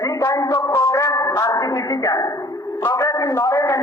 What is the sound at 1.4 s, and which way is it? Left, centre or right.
A man's voice, left.